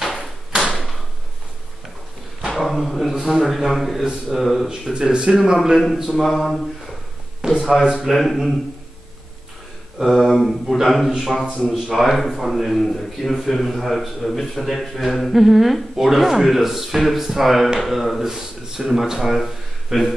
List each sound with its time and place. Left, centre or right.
0.0 s door: centre
0.5 s door: centre
2.5 s speech: centre
3.2 s a man's voice: centre
5.1 s speech: right
5.4 s a man's voice: centre
7.4 s a sound: centre
8.0 s a man's voice: centre
10.1 s a man's voice: centre